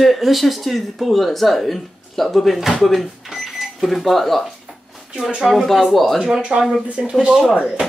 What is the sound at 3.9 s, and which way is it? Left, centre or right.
Speech, centre.